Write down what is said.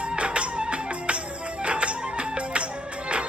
(no speech)